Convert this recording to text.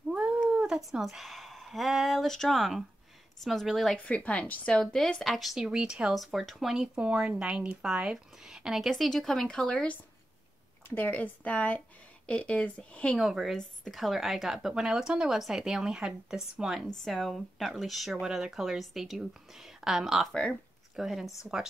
Woo, that smells hella strong. It smells really like fruit punch. So this actually retails for $24.95, and I guess they do come in colors. There is that. It is Hangover is the color I got, but when I looked on their website, they only had this one, so not really sure what other colors they do offer. Go ahead and swatch.